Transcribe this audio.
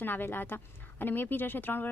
આવેલા હતા અને મે બી જે છે 3 વર્ષ.